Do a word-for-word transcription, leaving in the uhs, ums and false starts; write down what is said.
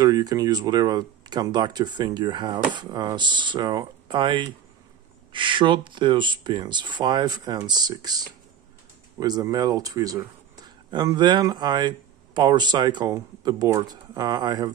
You can use whatever conductive thing you have. Uh, so I shot those pins five and six with a metal tweezer, and then I power cycle the board. Uh, I have